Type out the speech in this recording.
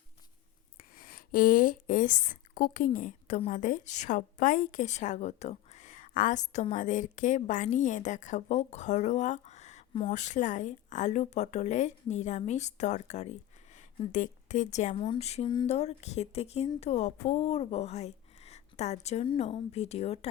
AS কুকিংয়ে তোমাদের সবাইকে স্বাগত। আজ তোমাদেরকে বানিয়ে দেখাবো ঘরোয়া মশলায় আলু পটলের নিরামিষ তরকারি। দেখতে যেমন সুন্দর, খেতে কিন্তু অপূর্ব হয়। তার জন্য ভিডিওটা।